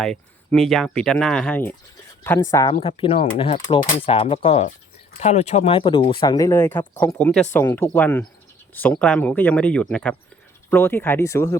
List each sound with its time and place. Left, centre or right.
0.0 s speech: centre